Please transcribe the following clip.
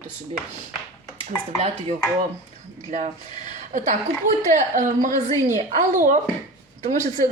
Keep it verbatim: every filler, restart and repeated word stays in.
Собі виставляти його для. Так, купуйте е, в магазині Алло, тому що це.